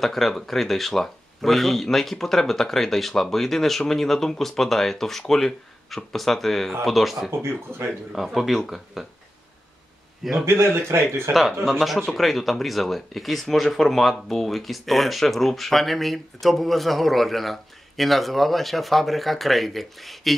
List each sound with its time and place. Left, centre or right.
0.0 s speech: centre
7.2 s speech: right
8.1 s speech: centre
10.4 s speech: right
11.6 s speech: centre